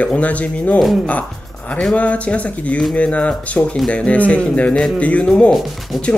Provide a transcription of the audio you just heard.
おなじみの、あれは茅ヶ崎で有名な商品だよね、製品だよねっていうのももちろん。